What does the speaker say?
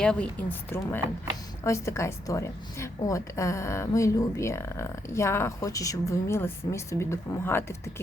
Інструмент. Ось така історія. От, мої любі, я хочу, щоб ви вміли самі собі допомагати в таких.